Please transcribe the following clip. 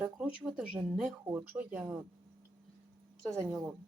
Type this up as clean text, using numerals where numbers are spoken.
Перекручувати вже не хочу, це зайняло.